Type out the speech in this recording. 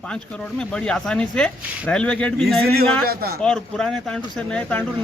5 करोड़ में बड़ी आसानी से रेलवे गेट भी नहीं रहेगा और पुराने तांडूर से नए तांडूर।